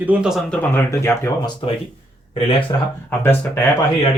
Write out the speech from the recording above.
2 तासानंतर 15 मिनिटं गॅप ठेवा, मस्तपैकी रिलॅक्स राहा. अभ्यास का टॅप आहे या.